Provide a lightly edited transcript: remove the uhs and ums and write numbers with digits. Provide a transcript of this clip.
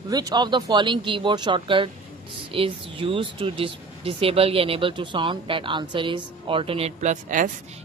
Which of the following keyboard shortcuts is used to disable या enable to sound? That answer is alternate plus S.